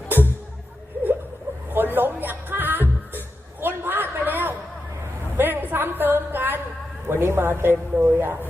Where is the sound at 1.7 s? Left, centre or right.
Right.